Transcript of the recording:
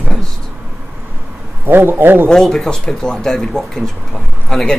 Best. All because people like David Watkins were playing. And again,